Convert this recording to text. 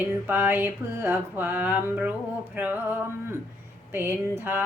ไปเพื่อความรู้พร้อม เป็นธรรม